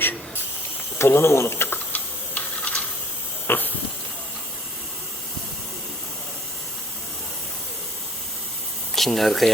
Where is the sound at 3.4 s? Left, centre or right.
Left.